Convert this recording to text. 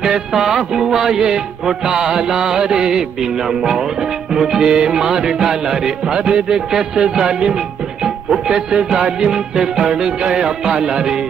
कैसा हुआ ये घोटाला रे, बिना मौत मुझे मार डाला रे। अरे रे कैसे जालिम, वो कैसे जालिम से पड़ गया पाला रे।